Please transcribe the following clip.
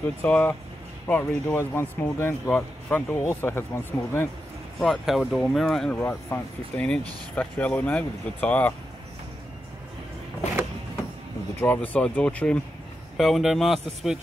Good tyre. Right rear door has one small dent. Right front door also has one small dent. Right power door mirror and a right front 15-inch factory alloy mag with a good tyre. With the driver's side door trim, power window master switch.